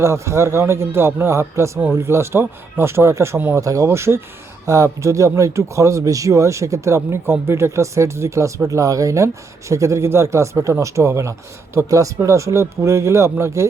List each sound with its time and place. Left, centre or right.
0.0 s speech: right
3.3 s speech: right
3.6 s speech: right
3.8 s speech: right
4.6 s speech: right